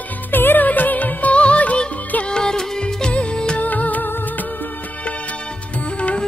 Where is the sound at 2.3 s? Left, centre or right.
Centre.